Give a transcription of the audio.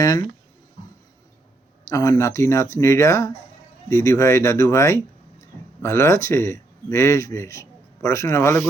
আমার নাতি নাতনিরা, দিদিভাই দাদুভাই ভালো আছে? বেশ বেশ, পড়াশোনা ভালো।